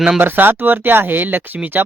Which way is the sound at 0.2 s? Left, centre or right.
Right.